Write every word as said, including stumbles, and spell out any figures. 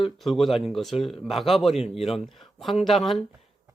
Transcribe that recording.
들고 다니는 것을 막아버리는 이런 황당한.